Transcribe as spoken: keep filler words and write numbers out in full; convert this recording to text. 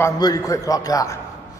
I'm really quick like that.